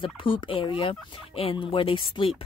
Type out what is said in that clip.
The poop area and where they sleep.